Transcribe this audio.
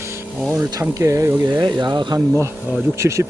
오늘 참깨 여기에 약 한 뭐 6, 70.